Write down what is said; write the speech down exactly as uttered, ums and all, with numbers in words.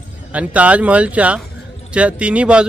आणि ताजमहलच्या च्या तिन्ही बाजू.